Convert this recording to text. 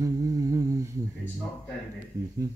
If it's not David.